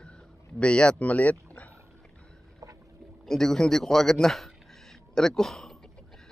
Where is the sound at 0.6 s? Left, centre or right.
Centre.